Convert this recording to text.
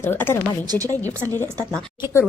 आता रमाने जे जे काही गिफ्ट आणलेले असतात ना, एक एक करून.